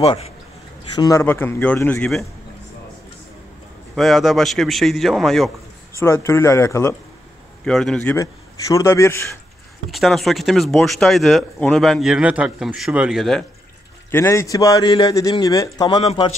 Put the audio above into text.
Var. Şunlar bakın gördüğünüz gibi. Veya da başka bir şey diyeceğim ama yok. Su radyatörüyle alakalı. Gördüğünüz gibi. Şurada iki tane soketimiz boştaydı. Onu ben yerine taktım şu bölgede. Genel itibariyle dediğim gibi tamamen parça.